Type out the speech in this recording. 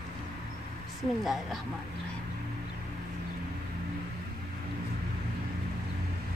Bismillahirrahmanirrahim.